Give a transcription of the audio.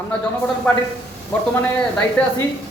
আমরা জনগঠন পার্টির বর্তমানে দায়িত্বে আছি।